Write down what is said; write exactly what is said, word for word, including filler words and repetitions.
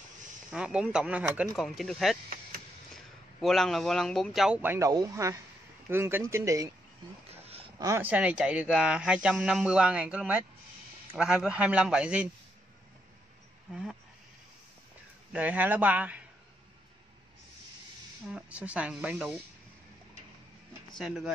Đó, bốn tổng năng hệ kính còn chính được hết. Vô lăng là vô lăng bốn chấu bản đủ ha. Gương kính chính điện. Đó, xe này chạy được hai trăm năm mươi ba nghìn ki lô mét và hai mươi lăm vạn zin. Đó. Đời hai lẻ ba. Đó, số sàn bản đủ. Xe được.